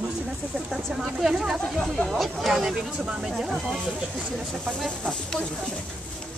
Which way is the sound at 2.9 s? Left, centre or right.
Centre.